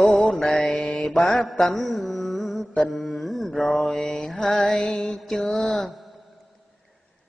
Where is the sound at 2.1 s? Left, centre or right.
Centre.